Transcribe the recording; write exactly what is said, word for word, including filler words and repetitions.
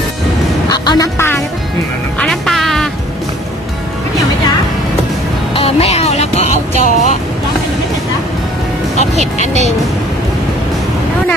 เอาเอาน้ำปลาได้ปะ เอาน้ำปลา ข้าวเหนียวไหมจ๊ะ เออไม่เอาแล้วก็เอาจ้อ จ้าเผ็ดหรือไม่เผ็ดจ๊ะ เอาเผ็ดอันหนึ่ง แล้วนะ